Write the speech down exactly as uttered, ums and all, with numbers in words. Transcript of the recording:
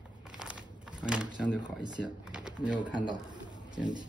双眼相对好一些，没有看到晶体。